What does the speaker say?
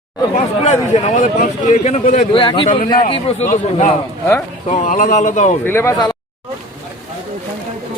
পাঁশকুড়া দিয়েছেন, আমাদের পাঁশকুড়া এখানে কোথায়? একই প্রশ্ন তো করবেন। হ্যাঁ, তো আলাদা আলাদা হবে। সিলেবাস।